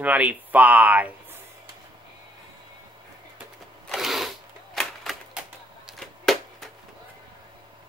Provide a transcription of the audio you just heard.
95.